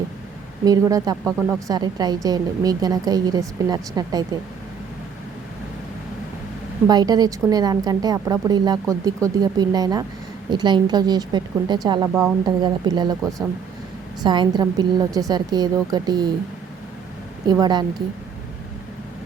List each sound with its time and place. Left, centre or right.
0.6 s a woman's voice: centre
6.8 s a woman's voice: centre
17.5 s a woman's voice: centre